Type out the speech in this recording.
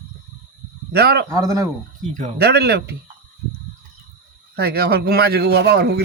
দেওয়ার। আর দেন। কি খাও? দেড় লেপটি তাই আমার মাঝে বাবা আমার।